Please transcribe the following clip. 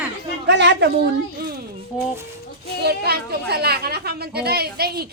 ก็แล้วแต่บุญ หก เกิดการจบสลากนะคะ มันจะได้อีก